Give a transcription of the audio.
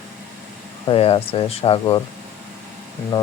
হয়ে আছে সাগর।